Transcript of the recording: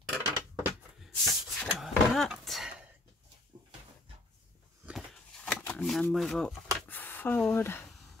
Go that. And then we will fold.